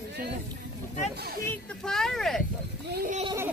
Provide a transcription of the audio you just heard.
That's Pete the Pirate.